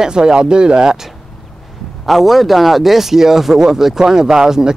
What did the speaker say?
Eventually I'll do that. I would have done that this year if it weren't for the coronavirus and the